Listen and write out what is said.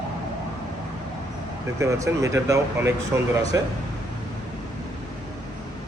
দেখতে পাচ্ছেন মিটারটাও অনেক সুন্দর আছে।